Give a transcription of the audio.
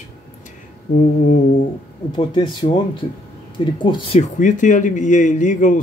O potenciômetro ele curto-circuita e liga o